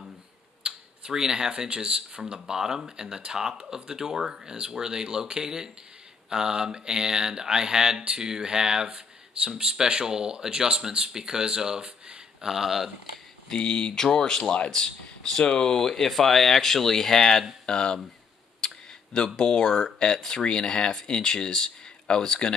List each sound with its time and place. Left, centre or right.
0.7 s speech: centre
13.5 s speech: left
15.7 s speech: centre
18.6 s clicking: centre
19.4 s speech: centre